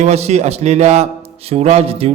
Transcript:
रहिवासी असलेल्या शिवराज.